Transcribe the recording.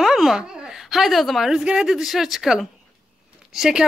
Tamam mı? Haydi o zaman Rüzgar, hadi dışarı çıkalım. Şeker.